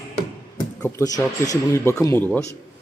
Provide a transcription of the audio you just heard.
Kaputa çarptığı için bunun bir bakım modu var.